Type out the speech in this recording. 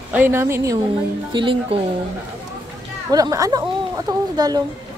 Ay, nami ni oh. Feeling ko. Wala man ano oh, ato oh sa dalom.